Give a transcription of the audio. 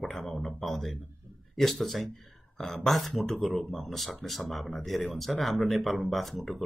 कोठामा हुन पाउँदैन। यस्तो चाहिँ बाथ मुटुको रोगमा हुन सक्ने सम्भावना धेरै हुन्छ र हाम्रो नेपालमा बाथ मुटुको।